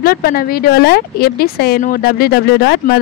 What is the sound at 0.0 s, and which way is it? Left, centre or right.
A woman's voice, left.